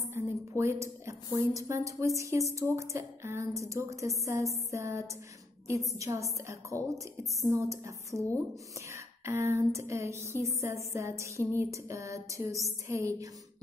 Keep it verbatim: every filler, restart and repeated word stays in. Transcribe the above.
An appointment with his doctor, and the doctor says that it's just a cold, it's not a flu, and uh, he says that he need uh, to stay.